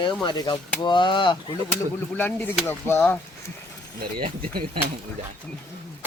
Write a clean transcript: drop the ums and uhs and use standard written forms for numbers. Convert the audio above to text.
மாதிரி அப்பா, குள்ளு குள்ளு குள்ளு குள்ளாண்டி இருக்குது அப்பா. இந்த ரியாக்ஷன்.